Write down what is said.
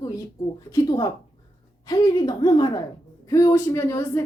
읽고 기도하고 할 일이 너무 많아요. 교회 오시면 연세.